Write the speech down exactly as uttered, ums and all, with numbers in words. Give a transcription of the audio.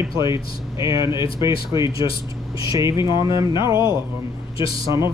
Plates, and it's basically just shaving on them. Not all of them, just some of